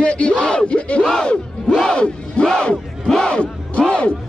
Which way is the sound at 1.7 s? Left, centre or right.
Centre.